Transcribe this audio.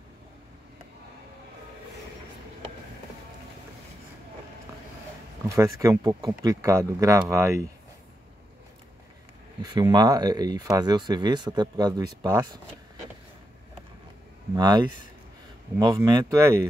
Confesso que é um pouco complicado gravar e filmar e fazer o serviço, até por causa do espaço. Mas o movimento é esse.